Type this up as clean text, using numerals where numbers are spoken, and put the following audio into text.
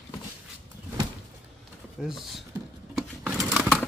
Is.